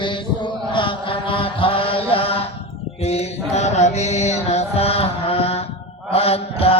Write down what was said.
Visuṃ rakkhaṇatthāya tisaraṇena saha pañca